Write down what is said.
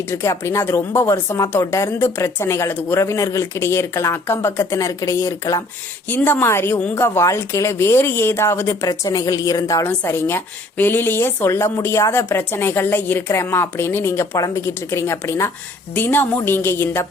இருக்கு அப்படின்னா அது ரொம்ப வருஷமா தொடர்ந்து பிரச்சனைகள், அது உறவினர்களுக்கிடையே இருக்கலாம், அக்கம் பக்கத்தினருக்கிடையே இருக்கலாம். இந்த மாதிரி உங்க வாழ்க்கையில வேறு ஏதாவது பிரச்சனைகள் இருந்தாலும் சரிங்க, வெளியிலேயே சொல்ல முடியாத பிரச்சனைகள்ல இருக்கிறேம்மா அப்படின்னு நீங்க புலம்பிக்கிட்டு இருக்கிறீங்க அப்படின்னா தினமும் நீங்க இந்த